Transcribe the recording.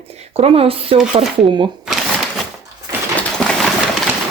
Кроме ось цього парфуму.